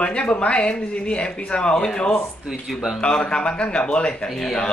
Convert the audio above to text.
Bermain di sini, Epi sama Onyo. Setuju banget. Kalau rekaman kan nggak boleh kan ya. Iya.